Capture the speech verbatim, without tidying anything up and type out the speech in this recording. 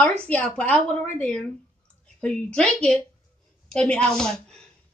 Already see I put add water right there. But you drink it, that mean I won.